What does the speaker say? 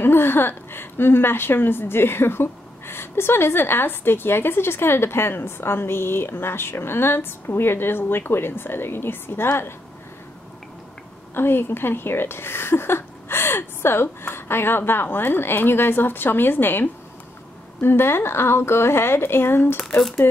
That Mashems do. This one isn't as sticky. I guess it just kind of depends on the mushroom. And that's weird, there's liquid inside there. Can you see that? Oh, you can kind of hear it. So, I got that one, and you guys will have to tell me his name. And then I'll go ahead and open